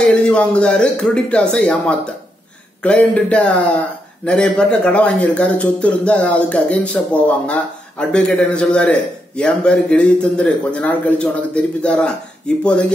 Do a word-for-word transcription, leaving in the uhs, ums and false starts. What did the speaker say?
எழுதி வாங்குதாரு? கிரெடிட்டாஸை ஏமாத்த. கிளையண்ட்ட நிறைய பேர்ட்ட கடன் வாங்கியிருக்காரு, சொத்து இருந்தா அதுக்கு அகைன்ஸ்டா போவாங்க. அட்வொகேட் என்ன சொல்லுதாரு? என் பேருக்கு எழுதி தந்துரு, கொஞ்ச நாள் கழிச்சு உனக்கு திருப்பி தரேன், இப்போதைக்கு.